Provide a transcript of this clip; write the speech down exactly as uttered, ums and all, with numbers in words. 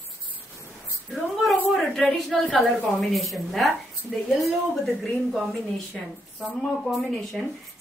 ரொம்ப ரொம்ப ஒரு ட்ரெடிஷ்னல் கலர் காம்பினேஷன்ல இந்த yellow with green combination, செம்ம காம்பினேஷன்.